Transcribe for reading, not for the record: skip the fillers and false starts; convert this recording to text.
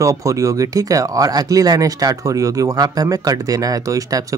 Stop हो रही होगी, ठीक है, और अगली लाइन स्टार्ट हो रही होगी, वहाँ पे हमें कट देना है। तो इस टाइप से।